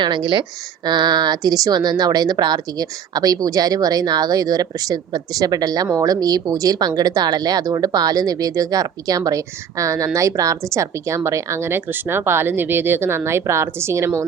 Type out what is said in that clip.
ആണെങ്കിൽ തിരിച്ചു വന്നെന്ന് അവിടെ നിന്ന് പ്രാർത്ഥിക്കും. അപ്പോൾ ഈ പൂജാരി പറയും, നാഗം ഇതുവരെ പ്രത്യക്ഷപ്പെട്ടില്ല, മോളും ഈ പൂജയിൽ പങ്കെടുത്ത ആളല്ലേ, അതുകൊണ്ട് പാലും നിവേദ്യമൊക്കെ അർപ്പിക്കാൻ പറയും, നന്നായി പ്രാർത്ഥിച്ച് അർപ്പിക്കാൻ പറയും. അങ്ങനെ കൃഷ്ണ പാലും നിവേദ്യമൊക്കെ നന്നായി പ്രാർത്ഥിച്ച് ഇങ്ങനെ.